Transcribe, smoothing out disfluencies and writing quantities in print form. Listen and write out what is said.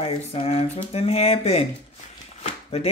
Fire signs. What then happened? But